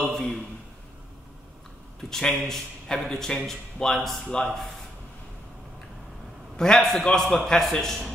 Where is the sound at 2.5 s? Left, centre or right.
Centre.